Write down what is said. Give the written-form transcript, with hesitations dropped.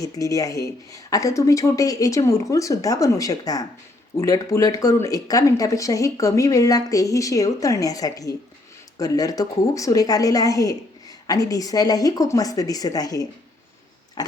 घेतलेली आहे. आता तुम्ही छोटे याचे मुरकुळसुद्धा बनवू शकता. उलट पुलट करून एका मिनिटापेक्षाही कमी वेळ लागते ही शेव तळण्यासाठी. कलर तर खूप सुरेख आलेला आहे आणि दिसायलाही खूप मस्त दिसत आहे. आता.